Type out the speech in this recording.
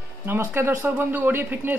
ନମସ୍କାର ଦର୍ଶକ ବନ୍ଧୁ, ଓଡ଼ିଆ ଫିଟନେସ୍।